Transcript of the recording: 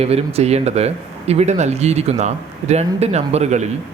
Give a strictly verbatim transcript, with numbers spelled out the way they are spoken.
ഏവരും ചെയ്യേണ്ടത് ഇവിടെ നൽകിയിരിക്കുന്ന രണ്ട് നമ്പറുകളിൽ.